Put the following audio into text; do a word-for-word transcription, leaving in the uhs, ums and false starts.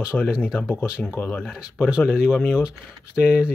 Soles ni tampoco cinco dólares. Por eso les digo, amigos, ustedes.